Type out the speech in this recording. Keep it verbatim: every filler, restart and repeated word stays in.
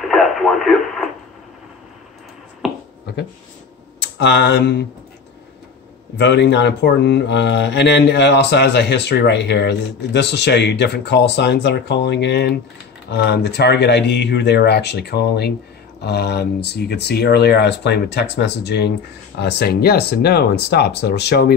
Test one, two. Okay. Um, voting, not important. Uh, and then it also has a history right here. This will show you different call signs that are calling in, um, the target I D, who they were actually calling. Um, so you could see earlier I was playing with text messaging, uh, saying yes and no and stop. So it'll show me